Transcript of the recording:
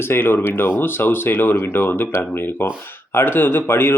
சைடில் ஒரு விண்டோவும் சவுத் சைடில் ஒரு விண்டோ வந்து பிளான் பண்ணியிருக்கோம். அடுத்தது வந்து படி.